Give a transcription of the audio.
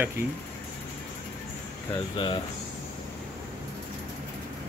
Checking, because.